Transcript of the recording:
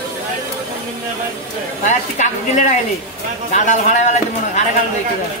ভাই, তুই কাকু দিলে রাখলি গাদাল ভাড়ায় বেলাতে মনে হয় হারে গাল।